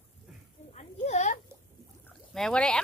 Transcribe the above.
Lạnh chứ hả? Nè qua đây ấm.